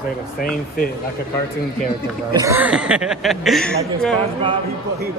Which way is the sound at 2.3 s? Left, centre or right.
Centre.